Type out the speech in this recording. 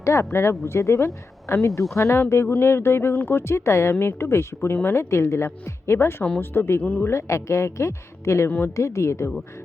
আপনারা বুঝে দেবেন। আমি দুখানা বেগুনের দই বেগুন করছি, তাই আমি একটু বেশি পরিমাণে তেল দিলাম। এবার সমস্ত বেগুনগুলো একে একে তেলের মধ্যে দিয়ে দেবো।